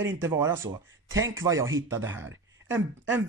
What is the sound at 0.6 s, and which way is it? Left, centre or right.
Speech, right.